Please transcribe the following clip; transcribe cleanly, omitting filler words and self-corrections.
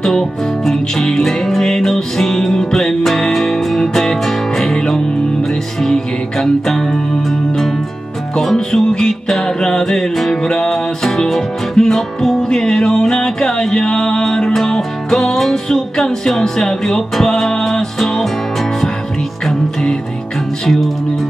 Un chileno simplemente, el hombre sigue cantando. Con su guitarra del brazo, no pudieron acallarlo. Con su canción se abrió paso, fabricante de canciones.